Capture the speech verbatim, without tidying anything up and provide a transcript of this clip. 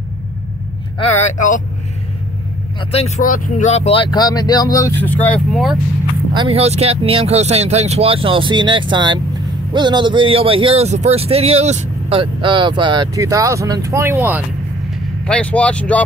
Alright, well, thanks for watching. Drop a like, comment down below, subscribe for more. I'm your host, Captain Namco, saying thanks for watching. I'll see you next time with another video. But here's the first videos of uh, two thousand twenty-one. Thanks for watching. Drop